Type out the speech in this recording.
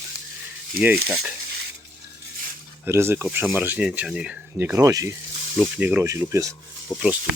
Jej tak ryzyko przemarznięcia nie grozi lub nie grozi, lub jest po prostu.